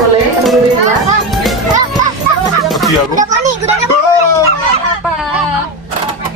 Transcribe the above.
Boleh, 10 ribuan. Kuda poni, kudanya. Apa?